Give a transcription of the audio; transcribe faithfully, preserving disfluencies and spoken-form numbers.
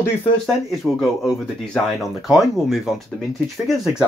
We'll do first then is we'll go over the design on the coin. We'll move on to the mintage figures, exactly.